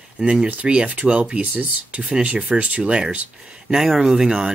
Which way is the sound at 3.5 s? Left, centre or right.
Centre.